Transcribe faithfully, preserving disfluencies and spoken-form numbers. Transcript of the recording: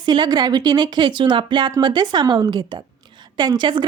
गॅलेक्सीला ग्रॅव्हिटीने खेचून आपल्या आतमध्ये सामावून घेतात. त्यांच्याच.